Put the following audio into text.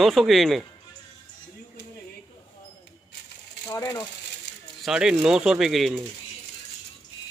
900 की रेंज में, 950 रुपये की रेंज में।